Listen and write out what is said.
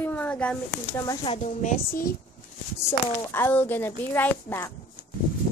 Yung mga gamit dito masyadong messy. So, I will gonna be right back.